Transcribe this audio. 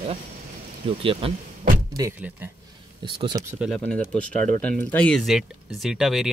जो कि अपन देख लेते हैं। इसको सबसे पहले अपन इधर push start button मिलता है। ये जीटा वेरिएंट।